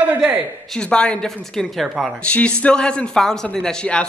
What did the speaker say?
Other day, she's buying different skincare products. She still hasn't found something that she absolutely